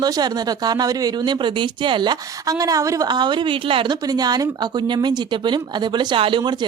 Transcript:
സന്തോഷമായിരുന്നു കേട്ടോ. കാരണം അവർ വരുമെന്നേ പ്രതീക്ഷിച്ചതല്ല. അങ്ങനെ അവർ വീട്ടിലായിരുന്നു. പിന്നെ ഞാനും കുഞ്ഞമ്മയും ചിറ്റപ്പനും അതേപോലെ ശാലുവും കൂടെ.